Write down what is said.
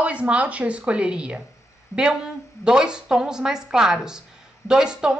Esmalte eu escolheria? B1, dois tons mais claros. Dois tons.